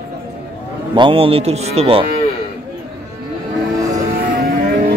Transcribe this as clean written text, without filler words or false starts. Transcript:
Bam 10 litr suti bor.